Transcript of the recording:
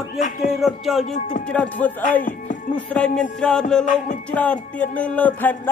យើងគេរត់ចោលយើងគិតច្រើនធ្វើស្អីមនុស្សស្រីមានច្រើនលើលោកមានច្រើនទៀតនៅលើផែន។